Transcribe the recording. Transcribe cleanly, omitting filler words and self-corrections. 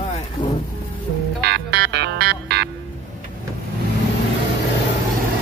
Alright.